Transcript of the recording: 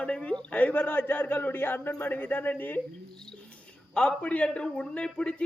மனைவி, ஐவராஜார்களுடைய அண்ணன் மனைவி தானே நீ? அப்படி என்று உன்னை பிடிச்சி.